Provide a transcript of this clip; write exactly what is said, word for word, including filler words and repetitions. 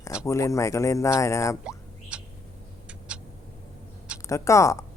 ผู้เล่นใหม่ก็เล่นได้นะครับ แล้วก็